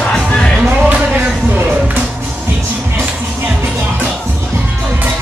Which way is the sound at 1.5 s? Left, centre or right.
Right.